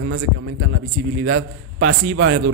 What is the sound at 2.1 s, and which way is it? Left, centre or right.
Speech, right.